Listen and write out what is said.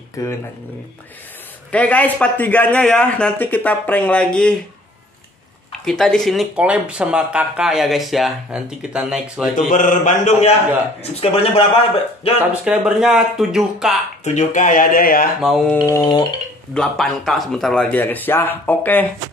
Anjing. Oke guys, part 3-nya ya. Nanti kita prank lagi. Kita di sini collab sama kakak ya guys ya. Nanti kita next lagi. YouTuber Bandung ya. Subscribernya berapa, John? Subscribernya 7K. 7K ya dia ya. Mau 8K sebentar lagi ya guys ya. Oke.